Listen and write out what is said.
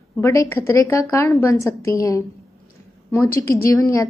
बड़े खतरे का कारण बन सकती हैं। मोची की जीवन यात्रा।